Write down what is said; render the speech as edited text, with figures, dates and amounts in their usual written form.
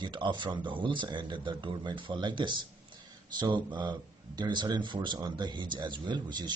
Get off from the holes and the door might fall like this. So there is certain force on the hinge as well, which is